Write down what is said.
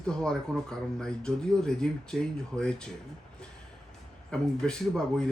হওয়ার কোনো কারণ নাই, যদিও রেজিম চেঞ্জ হয়েছে এবং বেশিরভাগ ওই।